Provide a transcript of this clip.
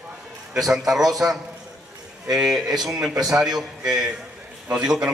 De Santa Rosa, es un empresario que nos dijo que no.